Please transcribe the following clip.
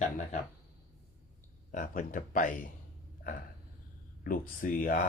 กันนะครับ เพิ่นจะไป ลูกเสือ